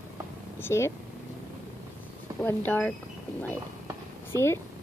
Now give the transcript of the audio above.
See it? One dark, one light. See it?